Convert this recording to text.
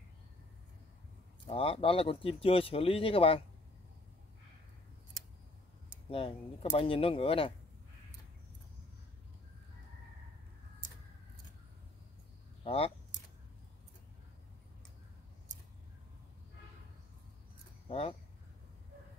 Đó, đó là con chim chưa xử lý nhé các bạn. Nè, các bạn nhìn nó ngửa nè. Đó. Đó.